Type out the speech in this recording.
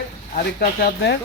আরেকটা আছে আপনার।